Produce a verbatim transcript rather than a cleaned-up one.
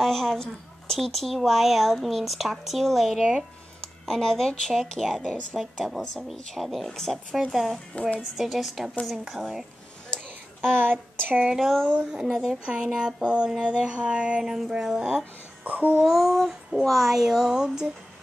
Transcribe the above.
I have T T Y L, means talk to you later. Another chick, yeah, there's like doubles of each other, except for the words, they're just doubles in color. A turtle, another pineapple, another heart, an umbrella. Cool, wild.